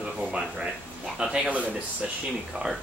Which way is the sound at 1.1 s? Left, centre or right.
Centre.